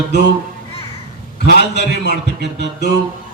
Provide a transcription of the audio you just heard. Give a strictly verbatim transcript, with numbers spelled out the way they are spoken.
ಕಾಲ್ದಾರಿ ಮಾಡ್ತಕ್ಕಂಥದ್ದು.